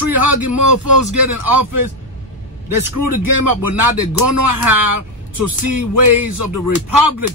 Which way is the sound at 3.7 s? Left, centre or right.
Right.